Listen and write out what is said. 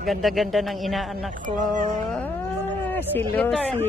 Ganda-ganda ng inaanak ko. Si Lucy.